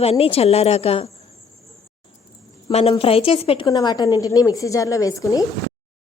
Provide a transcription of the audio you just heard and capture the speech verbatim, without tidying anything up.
ఇవన్నీ చల్లారాక మనం ఫ్రై చేసి పెట్టుకున్న వాటన్నింటినీ మిక్సీ జార్లో వేసుకుని.